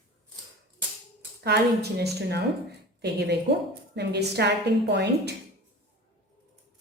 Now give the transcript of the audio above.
ಕಾಲು ಇಂಚಿನಷ್ಟು ನಾವು ತೆಗಿಬೇಕು. ನಮಗೆ ಸ್ಟಾರ್ಟಿಂಗ್ ಪಾಯಿಂಟ್.